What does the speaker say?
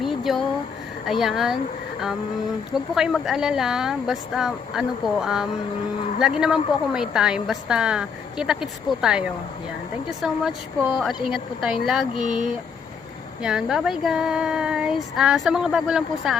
Video. Ayan. Huwag po kayo mag-alala. Basta, ano po, lagi naman po ako may time. Basta, kita-kits po tayo. Yan. Thank you so much po. At ingat po tayong lagi. Yan. Bye-bye, guys. Sa mga bago lang po sa